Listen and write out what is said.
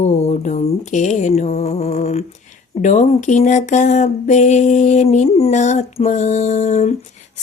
ಡೊಂಕೇನೋ. ಡೊಂಕಿನ ಕಬ್ಬೆ ನಿನ್ನಾತ್ಮ.